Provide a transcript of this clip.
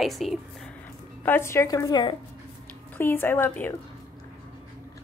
Spicy. Buster, come here. Please, I love you.